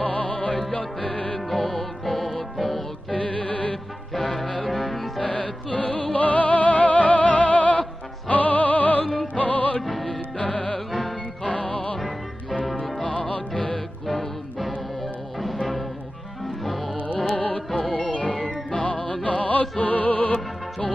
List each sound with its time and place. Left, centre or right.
0.0 s music: left
1.5 s music: centre
3.1 s music: left
4.1 s music: centre
5.2 s music: left
6.1 s music: left
10.0 s music: left
14.0 s music: centre
17.9 s organ: left
18.7 s music: left